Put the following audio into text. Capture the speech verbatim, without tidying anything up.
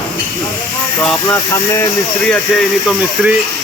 তো আপনার সামনে মিস্ত্রি আছে, ইনি তো মিস্ত্রি।